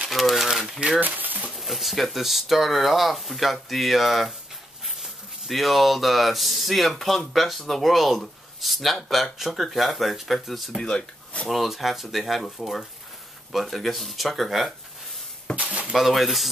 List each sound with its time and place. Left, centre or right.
0.1 s a sound: centre
0.5 s crumpling: centre
0.7 s speech: right
1.0 s speech: right
1.6 s speech: centre
10.8 s speech: centre
11.4 s speech: centre
15.5 s a sound: right
15.9 s speech: centre